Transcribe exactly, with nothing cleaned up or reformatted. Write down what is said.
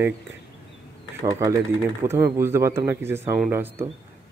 সকালে দিনে প্রথমে বুঝতে পারতাম না কিসের সাউন্ড আসতো।